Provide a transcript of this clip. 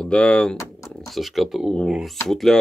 Да, с футляра.